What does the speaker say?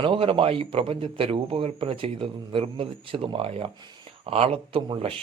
മനോഹരമായി ഈ പ്രപഞ്ചത്തെ രൂപകൽപ്പന ചെയ്തതും നിർമ്മിച്ചതുമായ ആളത്വമുള്ള.